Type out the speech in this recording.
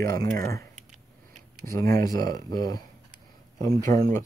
On there. This one has the thumb turn with.